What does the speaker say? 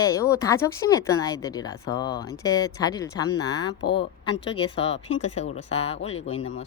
요거 다 적심했던 아이들이라서 이제 자리를 잡나 안쪽에서 핑크색으로 싹 올리고 있는 모습.